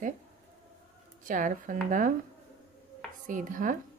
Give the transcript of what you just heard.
4 फंदा सीधा।